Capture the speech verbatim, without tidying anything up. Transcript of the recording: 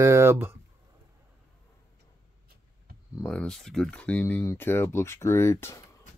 Cab. Minus the good cleaning, cab looks great.